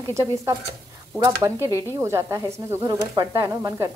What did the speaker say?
कि जब इसका पूरा बन के रेडी हो जाता है, इसमें शुगर उगर पड़ता है ना, मन करता।